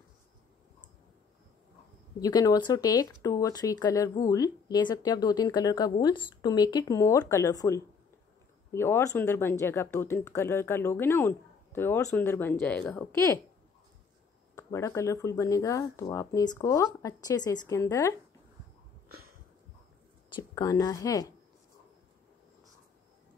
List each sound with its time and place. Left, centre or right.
2.1 s speech: centre
14.5 s speech: centre
20.3 s speech: centre